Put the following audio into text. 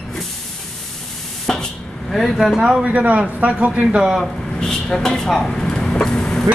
Okay, then now we're gonna start cooking the pea.